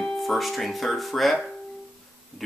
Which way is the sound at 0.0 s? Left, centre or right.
Centre.